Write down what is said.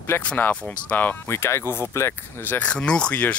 Plek vanavond. Nou, moet je kijken hoeveel plek. Er is echt genoeg hier.